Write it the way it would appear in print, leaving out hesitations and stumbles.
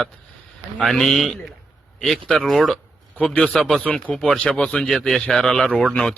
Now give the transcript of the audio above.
आणि एक तर रोड खूप दिवसापासून, खूप वर्षापासून जे या शहराला रोड नव्हते.